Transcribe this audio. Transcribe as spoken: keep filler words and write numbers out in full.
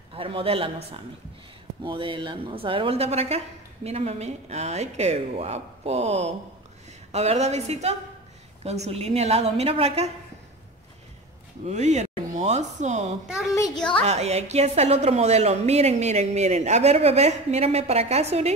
A ver, modélanos, Sammy. Modélanos. A ver, voltea para acá. Mírame a mí. Ay, qué guapo. A ver, Davidcito. Con su línea al lado. Mira para acá. Uy, hermoso. Dame yo. Ah, y aquí está el otro modelo. Miren, miren, miren. A ver, bebé, mírame para acá, Suri.